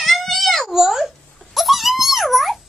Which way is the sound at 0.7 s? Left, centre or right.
Centre.